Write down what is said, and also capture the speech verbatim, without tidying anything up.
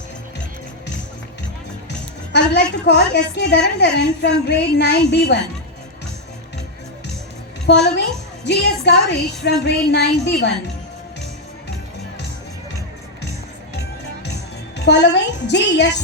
I would like to call S K Dharandaran from grade nine B one. Following G S Gaurish from grade nine B one. Following G. Yash.